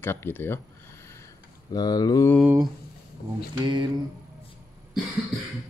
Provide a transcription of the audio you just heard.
Gitu ya. Lalu mungkin.